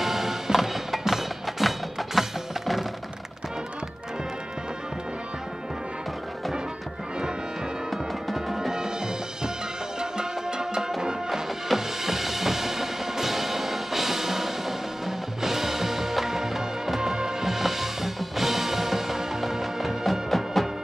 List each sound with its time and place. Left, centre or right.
0.0 s music: centre
7.9 s music: centre
8.5 s music: centre